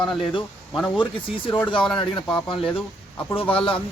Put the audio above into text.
లేదు, మన ఊరికి సీసీ రోడ్ కావాలని అడిగిన పాపం లేదు. అప్పుడు వాళ్ళ.